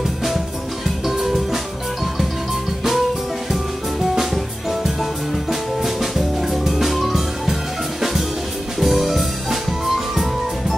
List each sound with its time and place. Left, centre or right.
1.0 s music: centre
4.1 s music: centre
8.7 s music: centre